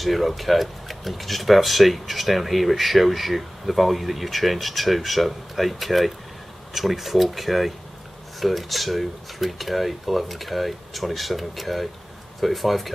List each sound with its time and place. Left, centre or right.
0.0 s speech: centre